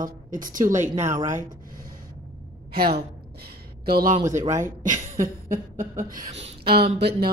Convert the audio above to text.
it's too late now, right? Hell, go along with it, right? But no.